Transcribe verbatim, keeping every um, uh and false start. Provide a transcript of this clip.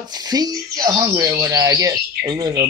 Feel hungry when I get a little.